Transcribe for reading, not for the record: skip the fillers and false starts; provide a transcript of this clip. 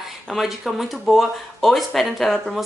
É uma dica muito boa, ou espera entrar na promoção.